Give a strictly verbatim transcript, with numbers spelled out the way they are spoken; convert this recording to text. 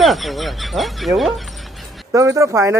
હા, એવું? તો મિત્રો, ફાઇનલ.